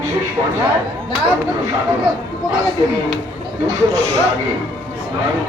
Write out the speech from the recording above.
শেষ পর্যায়ে তন্ত্র সাধনা। আজ থেকে 200 বছর আগে।